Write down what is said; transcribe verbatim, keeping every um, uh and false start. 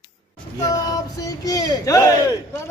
Pratap Singh की.